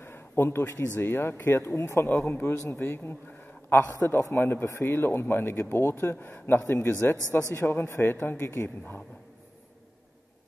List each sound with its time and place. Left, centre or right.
0.0 s a sound: left
0.9 s speech: left
7.2 s speech: right
7.5 s speech: left